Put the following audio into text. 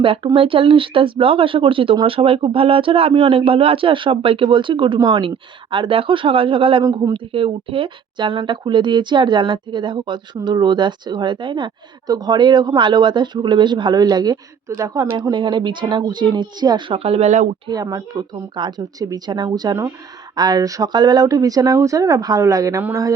Back to my channel Ishita's blog. আশা করছি তোমরা সবাই খুব ভালো আছো আর আমি অনেক ভালো আছি। আর সবাইকে বলছি গুড মর্নিং। আর দেখো সকাল সকাল আমি ঘুম থেকে উঠে জানলাটা খুলে দিয়েছি, আর জানলার থেকে দেখো কত সুন্দর রোদ আসছে ঘরে, তাই না? তো ঘরে এরকম আলো বাতাস ঢুকলে বেশ ভালোই লাগে। তো দেখো আমি এখন এখানে বিছানা গুছিয়ে নিচ্ছি। আর সকালবেলা উঠে আমার প্রথম কাজ হচ্ছে বিছানা গুছানো। আর সকালবেলা উঠে বিছানা গুছানো না ভালো লাগে না, মনে হয়।